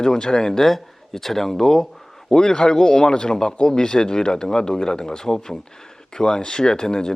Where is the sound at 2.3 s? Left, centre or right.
Left.